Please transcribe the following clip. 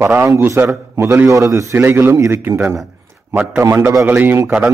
பராங்குசர் முதலியோரது சிலைகளும் இருக்கின்றன. மற்ற மண்டபங்களையும்